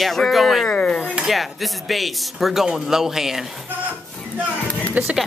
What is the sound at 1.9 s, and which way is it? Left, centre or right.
A man's voice, centre.